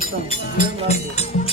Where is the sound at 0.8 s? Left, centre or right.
Centre.